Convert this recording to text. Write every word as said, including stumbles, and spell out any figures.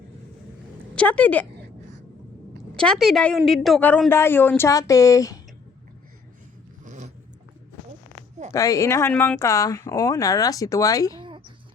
Chati di Chati dayon didto karon dayon chati. Kay inahan man ka, oh, nara si Tuway.